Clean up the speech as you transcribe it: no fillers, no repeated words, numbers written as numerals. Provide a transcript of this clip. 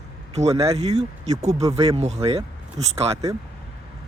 Ту енергію, яку би ви могли пускати.